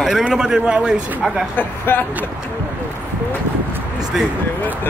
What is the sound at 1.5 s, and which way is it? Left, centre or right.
Speech, left.